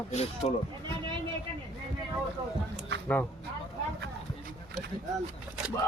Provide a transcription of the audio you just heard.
এটা 16। না।